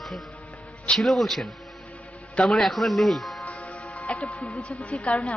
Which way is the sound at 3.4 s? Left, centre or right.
Left.